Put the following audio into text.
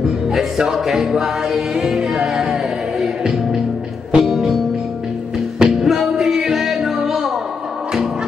E so che guarirei. Non dire no.